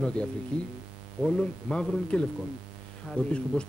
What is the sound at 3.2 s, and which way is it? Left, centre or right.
Speech, left.